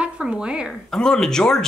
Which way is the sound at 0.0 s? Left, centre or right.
Centre.